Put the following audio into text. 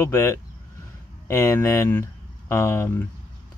Bit, and then.